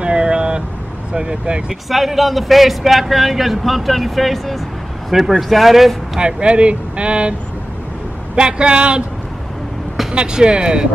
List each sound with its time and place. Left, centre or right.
0.0 s vehicle: right
1.1 s speech: right
1.7 s speech: centre
6.1 s speech: right
8.4 s speech: right
10.1 s speech: right